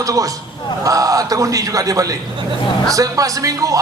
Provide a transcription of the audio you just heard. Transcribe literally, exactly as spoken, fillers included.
Terus. Ah, terundi juga dia balik. Selepas seminggu.